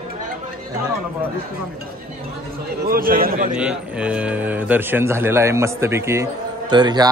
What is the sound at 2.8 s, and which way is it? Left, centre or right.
Speech, right.